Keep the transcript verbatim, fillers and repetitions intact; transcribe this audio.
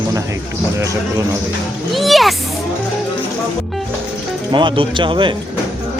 মনে হয় একটু মনের আশা পূরণ হবে। মামা, দুধ চা হবে?